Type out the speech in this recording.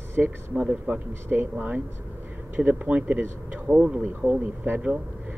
Six motherfucking state lines to the point that is totally, wholly federal.